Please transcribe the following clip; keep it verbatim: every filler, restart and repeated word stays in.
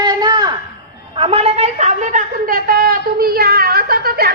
आहे ना, आम्हाला काही सावली टाकून देत, तुम्ही या असं तर.